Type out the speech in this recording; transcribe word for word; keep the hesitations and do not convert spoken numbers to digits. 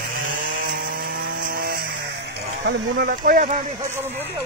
ଖାଲି ମୁନଟା କହିବା। କରନ୍ତୁ।